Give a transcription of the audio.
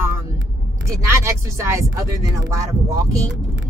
Did not exercise other than a lot of walking.